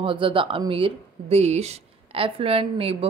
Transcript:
बहुत ज़्यादा अमीर देश। एफ्लुएंट।